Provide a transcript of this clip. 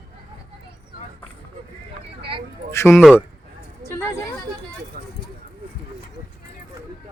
সুন্দর। সুন্দর হয়েছে না?